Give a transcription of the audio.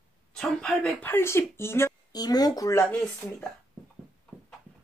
1882년 임오군란이 있습니다.